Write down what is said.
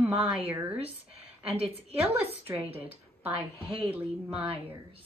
Myers, and it's illustrated by Haley Myers.